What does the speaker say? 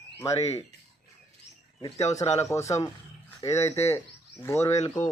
మరి నిత్యావసరాల కోసం ఏదైతే బోర్వెల్కు.